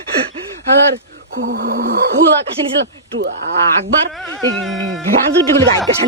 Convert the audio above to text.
আর খোলা আকাশে নিয়েছিলাম একটু একবার গাছ উঠে গুলো।